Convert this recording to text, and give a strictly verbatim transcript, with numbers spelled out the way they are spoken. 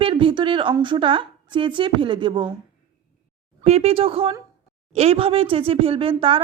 এর ভেতরের অংশটা চেঁচে ফেলে দেব। পেঁপে যখন এইভাবে চেঁচে ফেলবেন, তার